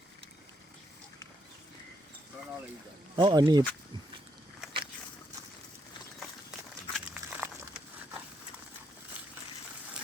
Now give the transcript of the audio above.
เอาอันนี้